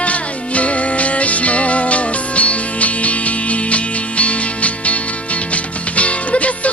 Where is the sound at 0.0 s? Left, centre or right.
Left.